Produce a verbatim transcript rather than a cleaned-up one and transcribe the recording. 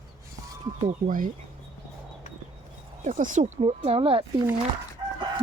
ที่ปลูกไว้ แต่ก็สุกแล้วแหละปีนี้